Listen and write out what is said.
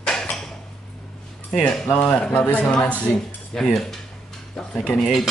Hier, laat maar weg. Laat eerst aan de mensen zien. Ja. Hier. Ik kan niet eten.